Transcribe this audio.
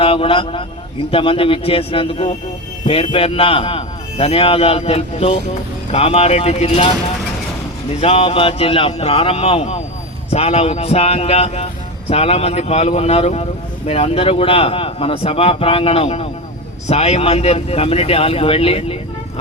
కూడా ఇంతమంది విచ్చేసినందుకు పేరు పేరున ధన్యవాదాలు తెలుపుతూ, కామారెడ్డి జిల్లా, నిజామాబాద్ జిల్లా ప్రారంభం చాలా ఉత్సాహంగా చాలామంది పాల్గొన్నారు. మీరందరూ కూడా మన సభా ప్రాంగణం సాయి మందిర్ కమ్యూనిటీ హాల్కి వెళ్ళి.